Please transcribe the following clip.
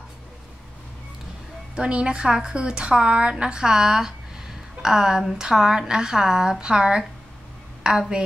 ตัวนี้นะคะคือ Tarte นะคะTarte นะคะ Park Ave.